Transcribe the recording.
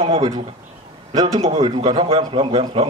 Angobwetuka lero, tingobwetuka, anthu angoyankhula, angoyankhula.